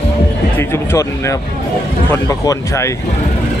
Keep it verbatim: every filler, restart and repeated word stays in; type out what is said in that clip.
ที่ชุมชนนะครับ คนประโคนชัย